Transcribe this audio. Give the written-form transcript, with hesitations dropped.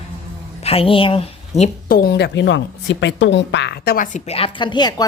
ผาแยงหยิบตรงเดี๋ยวพี่น้อง สิไปตรงป่า แต่ว่าสิไปอัดคันแทก่อน